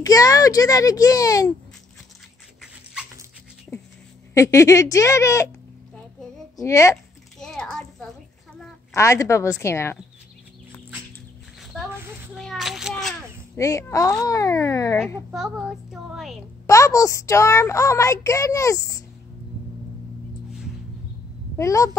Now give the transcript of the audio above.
Go, do that again. You did it. I did it. Yep. Did all the bubbles come out? All the bubbles came out. Bubbles are coming out of the ground. They are. It's a bubble storm. Bubble storm. Oh my goodness. We love